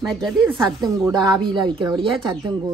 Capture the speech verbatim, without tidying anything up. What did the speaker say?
மற்றது சத்தும் கூட, ஆவியில் வைக்கிறபடியாக சத்தும் கூட.